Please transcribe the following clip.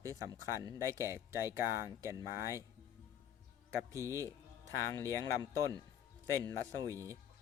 ที่สำคัญ ได้แก่ ใจกลาง แก่นไม้ กระพี้ ทางเลี้ยงลำต้น เส้นรัศมี